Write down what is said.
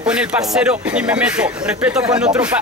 Con el parcero ni me meto, respeto con otro.